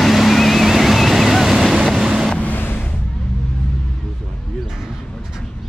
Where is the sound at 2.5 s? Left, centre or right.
Left.